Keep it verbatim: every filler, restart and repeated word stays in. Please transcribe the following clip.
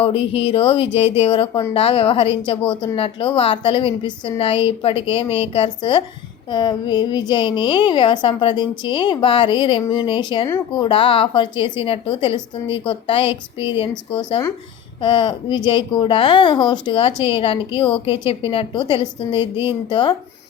Rowdy hero Vijay Devarakonda వ్యవహరించబోతున్నట్లు వార్తలు వినిపిస్తున్నాయి. ఇప్పటికే మేకర్స్ విజయ్ని సంప్రదించి భారీ రెమ్యునరేషన్ కూడా ఆఫర్ చేసినట్టు తెలుస్తుంది. కొత్త ఎక్స్పీరియన్స్ కోసం విజయ్ కూడా హోస్ట్గా చేయడానికి ఓకే చెప్పినట్టు తెలుస్తుంది. దీంతో.